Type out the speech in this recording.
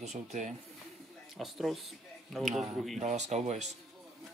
To jsou ty. Astros? Nebo to druhý? Dallas Cowboys.